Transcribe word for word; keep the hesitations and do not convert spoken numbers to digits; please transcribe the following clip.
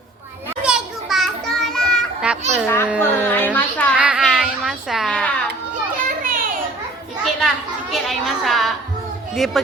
Cikgu basuh lah. Tak apa. Tak apa, air masak. Ah, air masak. Sikit lah, sikit air masak. Dia.